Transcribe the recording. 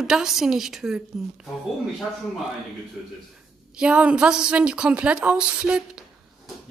Du darfst sie nicht töten. Warum? Ich habe schon mal eine getötet. Ja, und was ist, wenn die komplett ausflippt?